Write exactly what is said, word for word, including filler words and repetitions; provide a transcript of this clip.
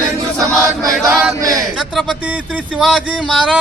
Chhatrapati Shri Shivaji Maharaj.